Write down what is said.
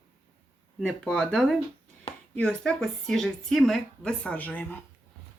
Не падали. І ось так ось всі живці ми висаджуємо.